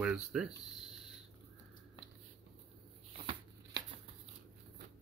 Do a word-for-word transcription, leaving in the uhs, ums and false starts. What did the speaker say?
What is this?